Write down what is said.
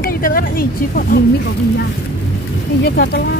Kan juga kan siji kok. Ini kok iya. Iya gatel.